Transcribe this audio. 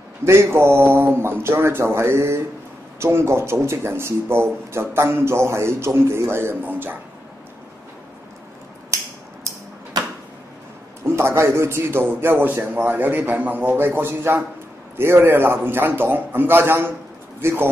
呢個文章咧就喺中國組織人事報就登咗喺中紀委嘅網站。咁大家亦都知道，因為我成日話有啲朋友問我，喂，郭先生，屌你係鬧共產黨，冚家鏟啲。